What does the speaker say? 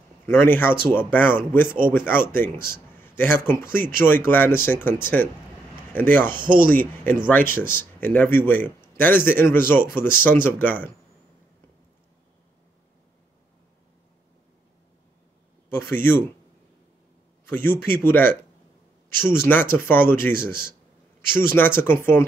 Learning how to abound with or without things. They have complete joy, gladness, and content. And they are holy and righteous in every way. That is the end result for the sons of God. But for you people that choose not to follow Jesus, choose not to conform